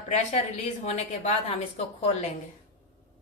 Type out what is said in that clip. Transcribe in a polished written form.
Pressure release होने के बाद हम इसको खोल लेंगे।